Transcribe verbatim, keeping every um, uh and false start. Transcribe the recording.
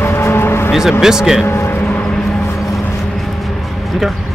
It's a biscuit. Okay.